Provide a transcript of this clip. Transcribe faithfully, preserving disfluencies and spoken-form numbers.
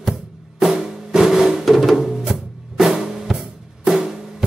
(no speech)